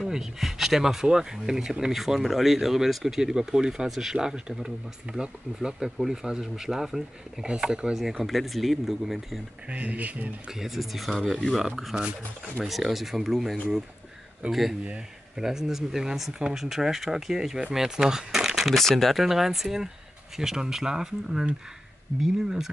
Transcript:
Durch. Stell mal vor, ich habe nämlich vorhin mit Olli darüber diskutiert, über polyphasisches Schlafen. Stell mal vor, du machst einen Vlog bei polyphasischem Schlafen, dann kannst du da quasi dein komplettes Leben dokumentieren. Crazy shit. Okay, jetzt ist die Farbe ja über abgefahren. Guck mal, ich sehe aus wie vom Blue Man Group. Okay. Oh, yeah. Wir lassen das mit dem ganzen komischen Trash-Talk hier. Ich werde mir jetzt noch ein bisschen Datteln reinziehen, 4 Stunden schlafen und dann beamen wir uns.